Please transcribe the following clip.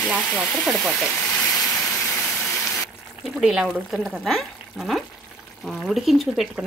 Glass water పడిపోతాయి. ఇప్పుడు ఇలా ఉడుకుతుంది కదా, మనం ఉడికించుకు పెట్టుకున్న.